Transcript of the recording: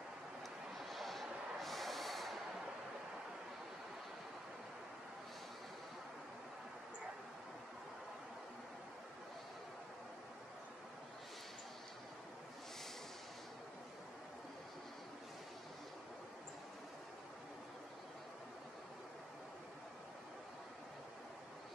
(no speech)